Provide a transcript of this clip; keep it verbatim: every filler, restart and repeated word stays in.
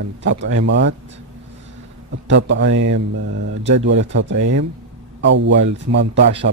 تطعيمات التطعيم، جدول التطعيم أول ثمانية عشر.